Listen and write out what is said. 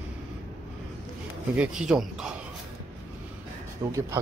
이게 기존 거. 요게.